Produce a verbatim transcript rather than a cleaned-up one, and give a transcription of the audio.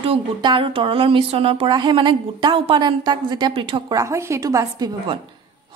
গোটা আৰু তৰলৰ মিশ্ৰণৰ পৰাহে, মানে গোটা উপাদান এটাক যেতিয়া পৃথক কৰা হয়, সেইটো বাষ্পীভৱন।